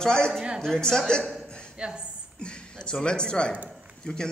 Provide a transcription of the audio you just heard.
Try it? Yeah, Do you accept it? Yes. So let's try. You can.